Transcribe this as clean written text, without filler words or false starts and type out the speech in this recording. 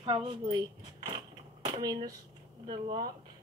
Probably, I mean, the lock.